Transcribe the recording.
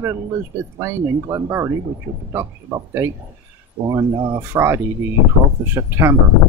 At Elizabeth Lane in Glen Burnie with your production update on Friday, the 12th of September.